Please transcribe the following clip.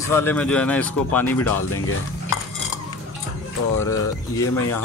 इस वाले में जो है ना इसको पानी भी डाल देंगे। और ये मैं यहाँ।